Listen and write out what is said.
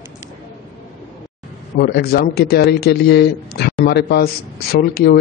और एग्ज़ाम की तैयारी के लिए हमारे पास सोल्व किए हुए।